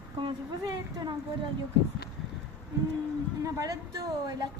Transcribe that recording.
Como si fuese esto una cuerda, yo qué sé. Un aparato elástico.